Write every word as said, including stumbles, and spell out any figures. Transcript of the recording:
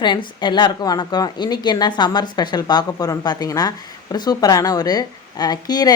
Friends, எல்லாருக்கும் வணக்கம். இன்றைக்கி என்ன சம்மர் ஸ்பெஷல் பார்க்க போகிறோம்னு பார்த்தீங்கன்னா, ஒரு சூப்பரான ஒரு கீரை.